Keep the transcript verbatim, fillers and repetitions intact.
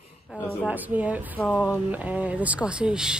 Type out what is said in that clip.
Well, that's me out from uh, the Scottish.